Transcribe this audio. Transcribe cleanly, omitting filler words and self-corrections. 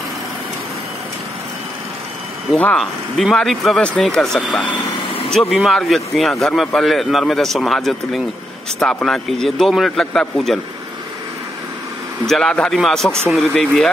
वहां बीमारी प्रवेश नहीं कर सकता। जो बीमार व्यक्ति हैं घर में पहले नर्मदेश्वर महाज्योतिर्लिंग स्थापना कीजिए, 2 मिनट लगता है पूजन। जलाधारी में अशोक सुंदरी देवी है।